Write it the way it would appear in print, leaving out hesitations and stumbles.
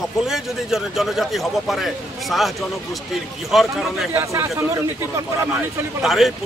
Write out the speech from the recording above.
সকলোৱে যদি জনজাতি হ'ব পাৰে, চাহ জনগোষ্ঠীৰ কিহৰ কাৰণে সকলোকে জনজাতিকৰণ কৰা নাই? তাৰেই।